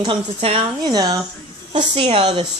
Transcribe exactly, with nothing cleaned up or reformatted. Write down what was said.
Comes to town, you know. Let's see how this.